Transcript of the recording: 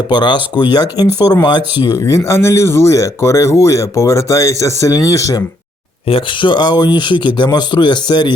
Поразку як інформацію, він аналізує, коригує, повертається сильнішим. Якщо Аонішікі демонструє серії